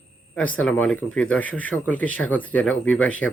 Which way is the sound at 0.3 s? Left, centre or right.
Centre.